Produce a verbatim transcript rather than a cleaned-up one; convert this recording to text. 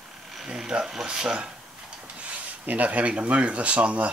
End up with uh, end up having to move this on the.